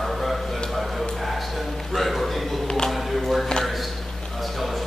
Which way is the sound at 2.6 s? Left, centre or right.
Left.